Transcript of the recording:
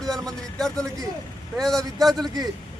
వేల మంది విద్యార్థులకి, పేద విద్యార్థులకి.